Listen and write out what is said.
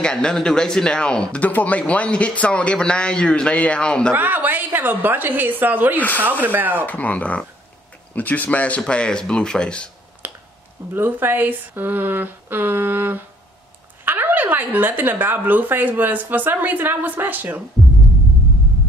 Got nothing to do. They sitting at home. The folk make one hit song every 9 years and they at home. Rod Wave have a bunch of hit songs. What are you talking about? Come on, dog. But you smash your pass, Blueface. Blueface? I don't really like nothing about Blueface, but for some reason I would smash him.